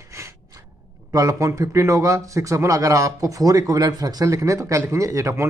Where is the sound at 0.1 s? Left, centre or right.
Right.